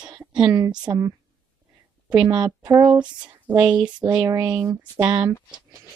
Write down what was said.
And some Prima pearls, lace, layering, stamped.